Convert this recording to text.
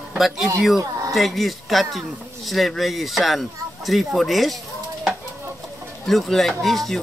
But if you take this cutting slave like this sun 3-4 days, look like this, you.